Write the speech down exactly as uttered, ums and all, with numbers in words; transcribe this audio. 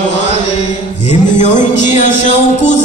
Emiyo njia shauku.